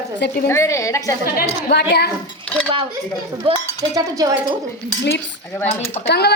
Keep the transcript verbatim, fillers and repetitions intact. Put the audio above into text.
Safety वाट्या, त्याच्यातच जेवायचं हो तू. क्लिप्स, कंगवा.